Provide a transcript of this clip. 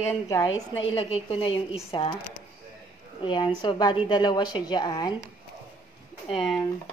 Ayan guys, nailagay ko na yung isa. Ayan, so bali dalawa siya dyan. And